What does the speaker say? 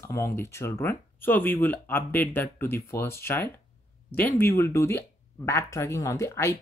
Among the children. So we will update that to the first child. Then we will do the backtracking on the I.